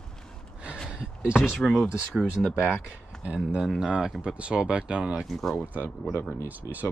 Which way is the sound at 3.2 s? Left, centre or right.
Right.